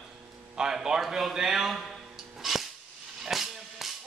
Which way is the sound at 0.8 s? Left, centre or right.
Centre.